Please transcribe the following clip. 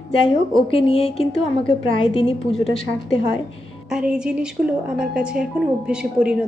যাই হোক, ওকে নিয়েই কিন্তু আমাকে প্রায় দিনই পুজোটা সারতে হয়। আর এই জিনিসগুলো আমার কাছে এখন অভ্যেসে পরিণত।